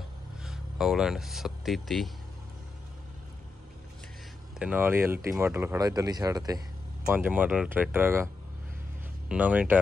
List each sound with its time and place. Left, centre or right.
0.4 s speech: centre
4.6 s speech: centre
9.3 s speech: centre